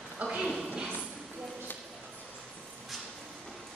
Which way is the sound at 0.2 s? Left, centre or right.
Right.